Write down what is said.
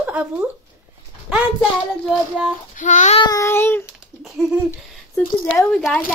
Avu. And say hello, Georgia. Hi. So today we guys.